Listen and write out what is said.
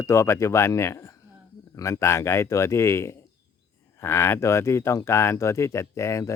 ตัวปัจจุบันเนี่ย มันต่างกับไอ้ตัวที่ หาตัวที่ต้องการตัวที่จัดแจงตัว